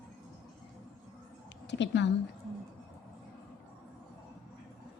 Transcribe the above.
Sakit, ma'am.